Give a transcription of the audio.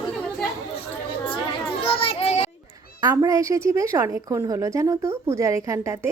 আমরা এসেছি বেশ অনেকক্ষণ হলো জানো তো পূজার এখানটাতে।